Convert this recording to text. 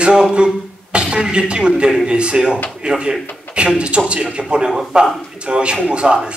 그 비둘기 띄운다는 게 있어요. 이렇게 편지 쪽지 이렇게 보내고 빵 저 형무소 안에서.